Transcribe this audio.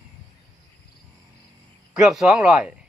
เกือบ 200